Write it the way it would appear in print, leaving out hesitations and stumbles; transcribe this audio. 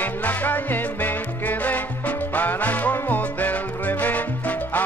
En la calle me quedé para colmo del revés.